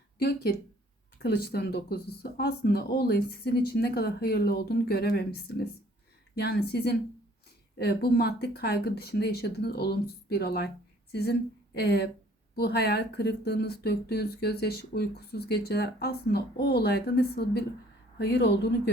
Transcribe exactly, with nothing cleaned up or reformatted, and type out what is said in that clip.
Diyor ki Kılıçların dokuzlusu, aslında o olayın sizin için ne kadar hayırlı olduğunu görememişsiniz. Yani sizin e, bu maddi kaygı dışında yaşadığınız olumsuz bir olay. Sizin e, bu hayal kırıklığınız, döktüğünüz gözyaşı, uykusuz geceler, aslında o olayda nasıl bir hayır olduğunu